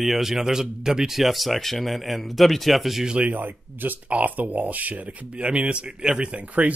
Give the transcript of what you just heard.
You know, there's a WTF section, and WTF is usually like just off the wall shit. It could be, I mean, it's everything. Crazy.